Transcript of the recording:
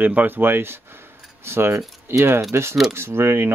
In both ways. So yeah, this looks really